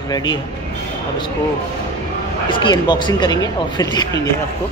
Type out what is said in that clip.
Ready है। अब इसकी अनबॉक्सिंग करेंगे और फिर दिखाएंगे आपको।